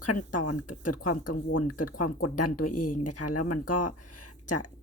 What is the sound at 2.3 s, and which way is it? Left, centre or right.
Speech, left.